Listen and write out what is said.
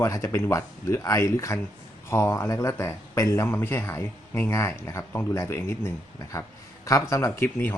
ว่าถ้าจะเป็นหวัดหรือไอหรือคันคออะไรก็แล้วแต่เป็นแล้วมันไม่ใช่หายง่ายๆนะครับ ต้องดูแลตัวเองนิดนึงนะครับ ครับสำหรับคลิปนี้ของ